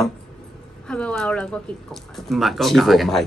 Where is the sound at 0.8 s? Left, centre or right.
Centre.